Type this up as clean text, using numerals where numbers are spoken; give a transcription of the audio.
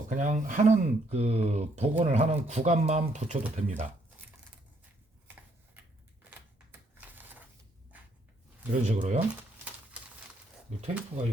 그냥 하는 그 복원을 하는 구간만 붙여도 됩니다. 이런 식으로요. 이 테이프가.